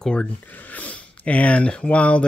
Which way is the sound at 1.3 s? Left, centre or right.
Centre.